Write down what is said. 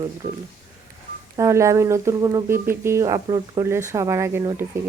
রইল। তাহলে আমি নতুন কোনো ভিডিও আপলোড করলে সবার আগে নোটিফিকেশন।